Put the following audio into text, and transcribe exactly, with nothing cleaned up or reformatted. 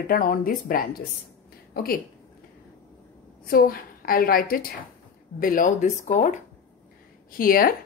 Written on these branches. Okay, so I'll write it below this code here.